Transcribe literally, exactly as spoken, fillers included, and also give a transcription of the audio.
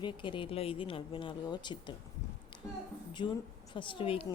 కెరీర్లో ఇది నలభై నాలుగువ చిత్రం. June first week.